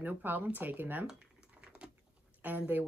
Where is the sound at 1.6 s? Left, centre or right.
Centre.